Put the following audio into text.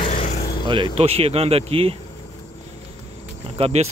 Olha aí, tô chegando aqui na cabeça.